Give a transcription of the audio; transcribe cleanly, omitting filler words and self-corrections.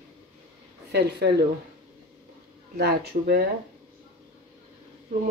فلفل و زردچوبه. رو.